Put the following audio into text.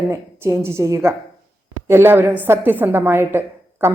തന്നെ ചേഞ്ച് ചെയ്യുക. എല്ലാവരും സത്യസന്ധമായിട്ട്.